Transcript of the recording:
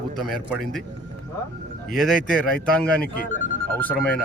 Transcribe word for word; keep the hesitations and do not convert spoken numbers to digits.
ప్రభుత్వం ఏర్పడింది. ఏదైతే రైతాంగానికి అవసరమైన.